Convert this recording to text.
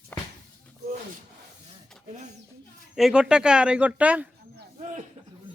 এই ঘরটা কার? এই ঘরটা?